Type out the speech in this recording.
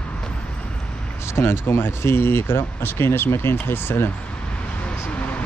تكون عندكم واحد فكرة اش كاين اش ما كاين في حي السلام.